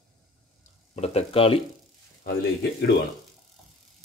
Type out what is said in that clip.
നമ്മുടെ തക്കാളി അതിലേക്ക് ഇടുവാണ്.